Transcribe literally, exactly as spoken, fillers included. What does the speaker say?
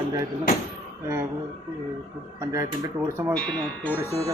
പഞ്ചായത്തിന് പഞ്ചായത്തിന്റെ ടൂറിസം വകുപ്പിന് ടൂറിസ്റ്റ്.